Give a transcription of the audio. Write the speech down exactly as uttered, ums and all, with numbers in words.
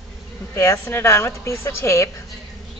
And fasten it on with a piece of tape.